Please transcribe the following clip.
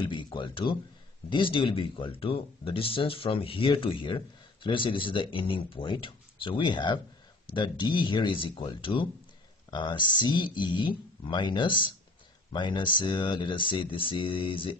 Will be equal to, this D will be equal to the distance from here to here. So let's say this is the ending point. So we have the D here is equal to CE minus let us say this is